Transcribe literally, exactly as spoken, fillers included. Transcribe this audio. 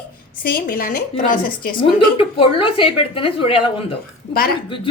Same ఇలానే process చేసుకోండి. ముందు పొడిలో చేయి పెడితేనే చూడు ఎలా ఉందో. బర- గుజ్జు.